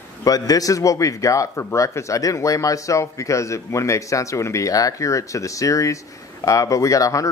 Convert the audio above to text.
But this is what we've got for breakfast. I didn't weigh myself because it wouldn't make sense. It wouldn't be accurate to the series. But we got 100